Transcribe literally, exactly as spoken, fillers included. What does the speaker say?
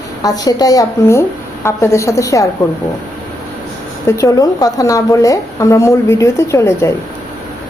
আর সেটাই আমি আপনাদের সাথে শেয়ার করব। তো চলুন, কথা না বলে আমরা মূল ভিডিওতে চলে যাই।